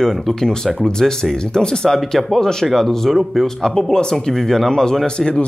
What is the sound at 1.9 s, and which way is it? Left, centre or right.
Speech, centre.